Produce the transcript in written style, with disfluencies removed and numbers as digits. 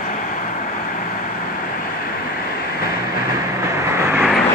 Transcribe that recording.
(no speech)